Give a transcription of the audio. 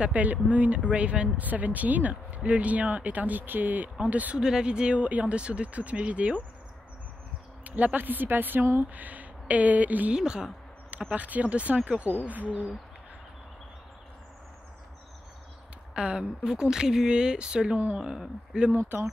S'appelle Moonraven 17. Le lien est indiqué en dessous de la vidéo et en dessous de toutes mes vidéos. La participation est libre. À partir de 5 euros, vous contribuez selon le montant.